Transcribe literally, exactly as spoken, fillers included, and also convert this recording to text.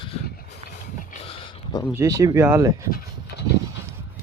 આમ જેસીબી હાલે.